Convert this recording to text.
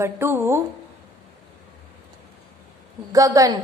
2, Gagan.